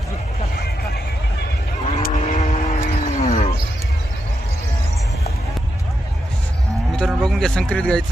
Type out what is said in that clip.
मित्रांनो, बघून घ्या संकरित गाईचं.